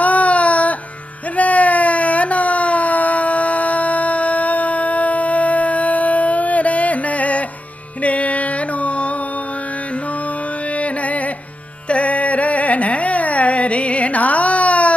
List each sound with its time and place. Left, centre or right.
0.0 s baby cry: left
1.3 s a sound: left
8.0 s music: left
10.7 s carnatic music: left
11.9 s music: left